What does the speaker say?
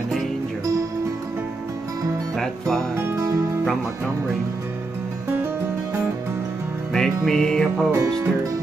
An angel that flies from Montgomery. Make me a poster.